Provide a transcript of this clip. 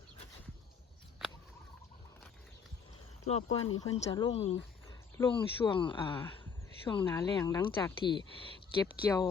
รอบก่อนนี้เพิ่นจะลงช่วงหน้าแล้งหลังจากที่เก็บเกี่ยว